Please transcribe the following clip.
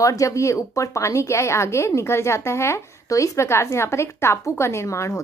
और जब ये ऊपर पानी के आगे निकल जाता है तो इस प्रकार से यहाँ पर एक टापू का निर्माण होता।